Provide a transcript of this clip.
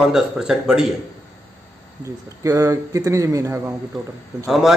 5-10% बढ़ी है। जी सर, कितनी ज़मीन है गांव की टोटल? हमारे।